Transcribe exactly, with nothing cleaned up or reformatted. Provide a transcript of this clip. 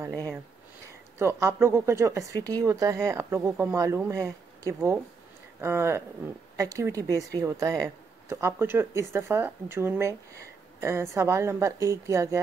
वाले हैं। तो आप लोगों का जो S V T होता है, आप लोगों को मालूम है कि वो एक्टिविटी बेस्ड भी होता है। तो आपको जो इस दफ़ा जून में आ, सवाल नंबर एक दिया गया।